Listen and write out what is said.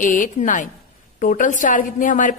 8, 9। Total star कितने हमारे?